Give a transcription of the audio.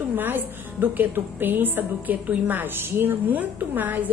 Mais do que tu pensa, do que tu imagina, muito mais.